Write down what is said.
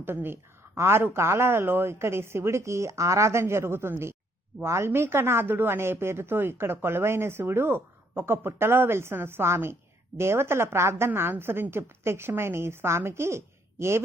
ఉంటుంది. 6 కాలాలలో ఇక్కడి శివుడికి ఆరాధన జరుగుతుంది. వాల్మీకనాథుడు అనే పేరుతో ఇక్కడ కొలువైన శివుడు ఒక పుట్టలో వెలిసిన స్వామి. దేవతల ప్రార్థన అనుసరించి ప్రత్యక్షమైన ఈ స్వామికి ఏ